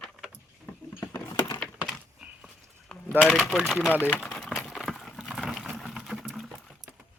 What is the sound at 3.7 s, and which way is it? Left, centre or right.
Speech, centre.